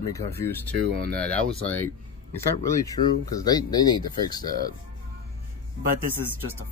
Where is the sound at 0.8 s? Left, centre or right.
Right.